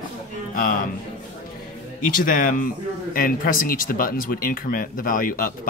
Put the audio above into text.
Each of them, and pressing each of the buttons would increment the value up